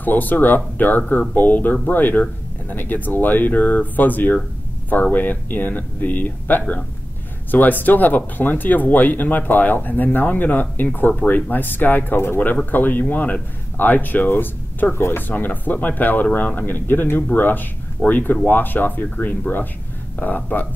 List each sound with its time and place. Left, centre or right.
0.0 s speech: left